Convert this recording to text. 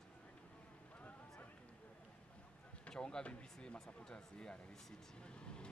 Chaungavimbise masupporters eHarare City?